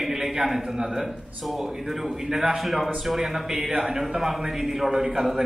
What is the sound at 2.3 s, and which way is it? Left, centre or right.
Speech, centre.